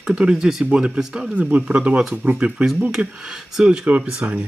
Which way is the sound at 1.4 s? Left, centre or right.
Right.